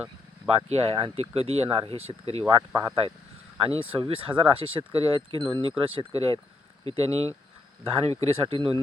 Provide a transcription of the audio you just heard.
बाकी आहे आणि ते कधी येणार हे शेतकरी वाट पाहत आहेत. आणि 26,000 असे शेतकरी आहेत की नोंदणीकृत शेतकरी आहेत की त्यांनी धान विक्रीसाठी नोंदणी.